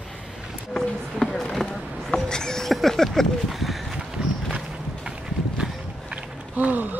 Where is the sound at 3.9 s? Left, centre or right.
Right.